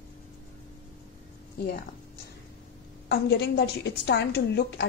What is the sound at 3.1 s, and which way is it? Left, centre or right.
A woman's voice, left.